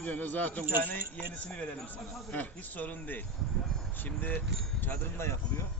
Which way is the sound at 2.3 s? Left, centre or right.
Left.